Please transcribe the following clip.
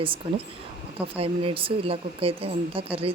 వేసుకొని ఒక 5 మినిట్స్ ఇలా కుక్ అయితే అంతా కర్రీ.